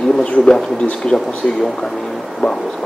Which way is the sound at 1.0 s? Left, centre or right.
Centre.